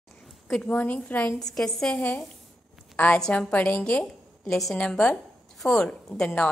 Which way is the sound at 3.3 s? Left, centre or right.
Left.